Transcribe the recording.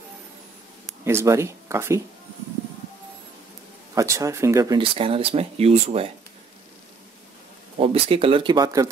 इस बारी काफ़ी अच्छा फिंगरप्रिंट स्कैनर इसमें यूज़ हुआ है। और इसके कलर की बात करते